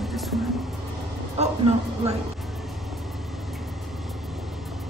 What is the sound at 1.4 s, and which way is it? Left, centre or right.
Speech, centre.